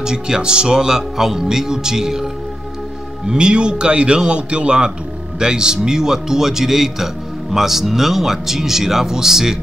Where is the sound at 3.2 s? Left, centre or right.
Right.